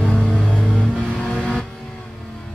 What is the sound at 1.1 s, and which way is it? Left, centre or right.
Vehicle, centre.